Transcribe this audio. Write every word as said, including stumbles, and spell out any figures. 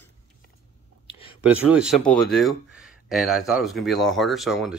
But it's really simple to do, and I thought it was gonna be a lot harder, so I wanted to